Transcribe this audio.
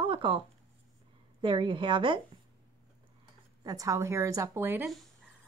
Follicle. There you have it. That's how the hair is epilated.